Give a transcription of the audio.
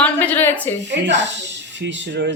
Non veg রয়েছে। Fish রয়েছে।